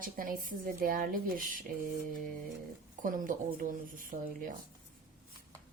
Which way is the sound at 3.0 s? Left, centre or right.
Right.